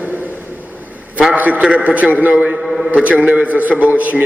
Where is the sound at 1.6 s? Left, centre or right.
Right.